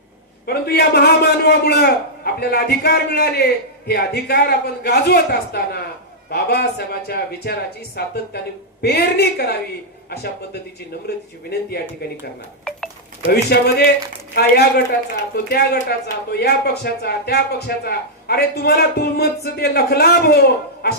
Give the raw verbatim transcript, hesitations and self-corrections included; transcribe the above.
परंतु या महामानवामुळं आपल्याला अधिकार मिळाले. हे अधिकार आपण गाजवत असताना बाबासाहेबाच्या विचाराची सातत्याने पेरणी करावी, अशा पद्धतीची नम्रतेची विनंती या ठिकाणी करणार. भविष्यामध्ये हा या गटाचा, तो त्या गटाचा, तो या पक्षाचा, त्या पक्षाचा, अरे तुम्हाला तुमच ते लखलाभ हो. अशा.